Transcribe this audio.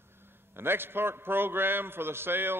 An export program for the sale